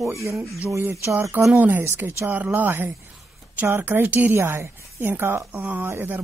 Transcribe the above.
इन जो ये चार कानून है, इसके चार लॉ है, चार क्राइटेरिया है, इनका इधर।